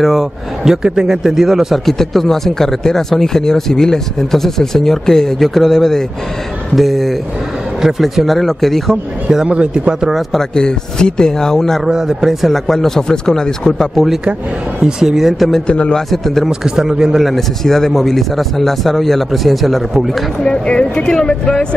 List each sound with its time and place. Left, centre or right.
0.0 s a man's voice: centre
1.9 s speech: centre
5.4 s speech: centre
9.3 s a man's voice: centre
10.5 s speech: centre
11.8 s a man's voice: centre
12.4 s speech: centre
13.7 s speech: centre
14.9 s a man's voice: centre
15.6 s speech: left
16.1 s speech: centre
16.4 s a man's voice: centre
17.6 s a man's voice: centre
20.4 s speech: left